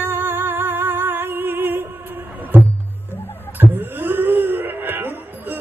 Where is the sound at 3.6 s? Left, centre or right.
Right.